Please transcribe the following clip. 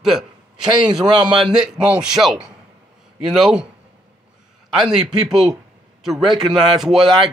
The chains around my neck won't show. You know? I need people to recognize what I